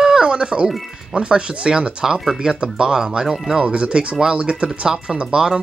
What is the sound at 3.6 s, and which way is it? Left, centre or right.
Speech, right.